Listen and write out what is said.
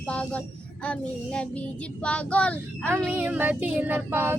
পাগল, আমি নবীজির পাগল, আমি মদিনার পাগল।